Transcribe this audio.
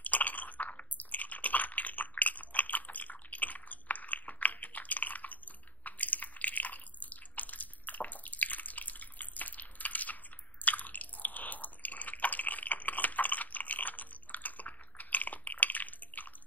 (no speech)